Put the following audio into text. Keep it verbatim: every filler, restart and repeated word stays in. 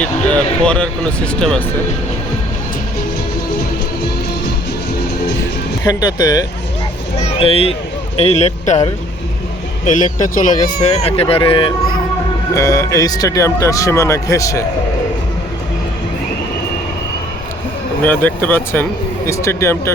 ফোয়ারার কোনো সিস্টেম আছে। এখানটাতে এই এই লেকটার এই লেকটা চলে গেছে একেবারে এই স্টেডিয়ামটার সীমানা ঘেঁষে। আপনারা দেখতে পাচ্ছেন স্টেডিয়ামটা।